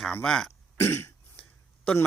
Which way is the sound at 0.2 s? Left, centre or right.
Centre.